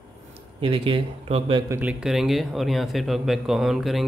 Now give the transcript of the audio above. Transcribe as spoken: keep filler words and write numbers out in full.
ये देखिए, talk back पे क्लिक करेंगे और यहाँ से टॉक बैक को ऑन करेंगे।